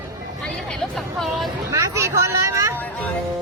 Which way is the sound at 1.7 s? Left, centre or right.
Right.